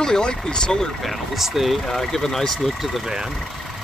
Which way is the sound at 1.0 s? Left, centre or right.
Centre.